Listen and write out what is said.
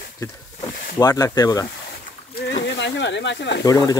वाट लागते बघा, एवढे मोठे.